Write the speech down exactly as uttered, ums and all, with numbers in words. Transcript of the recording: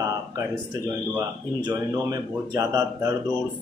आपका wrist joint हुआ, इन जॉइंटों में बहुत ज़्यादा दर्द और।